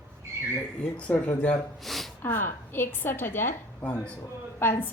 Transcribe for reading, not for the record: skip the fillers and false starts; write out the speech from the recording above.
એટલે 61,000 હા, 61,500. 500.